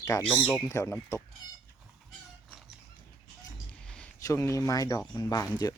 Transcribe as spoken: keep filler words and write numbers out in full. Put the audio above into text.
อากาศร่มๆแถวน้ำตก ช่วงนี้ไม้ดอกมันบานเยอะ